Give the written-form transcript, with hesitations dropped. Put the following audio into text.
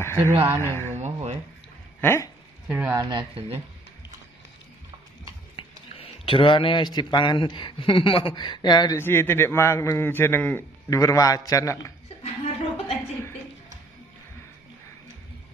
Jeroane rumah kowe. Heh? Jeroane aja. Jeroane wis dipangan mau ya di situ dek mang jeneng dhuwur wajan kok. Separuh aja.